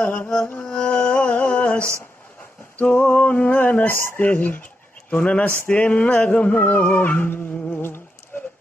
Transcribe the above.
Τον αναστεναγμό μου.